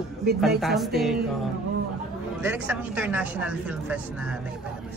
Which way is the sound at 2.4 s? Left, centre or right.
Centre.